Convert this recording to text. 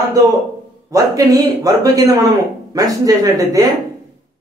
దాంతో వర్క్ ని వర్బ్ కింద మనము మెన్షన్ చేసినట్టయితే.